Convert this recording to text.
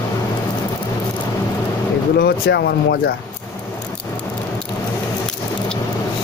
এগুলো হচ্ছে আমার মজা।